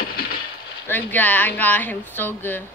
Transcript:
Look at I got him so good.